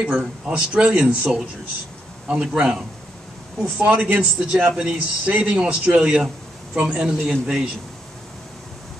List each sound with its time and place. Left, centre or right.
0.5 s a man's voice: centre
4.5 s a man's voice: centre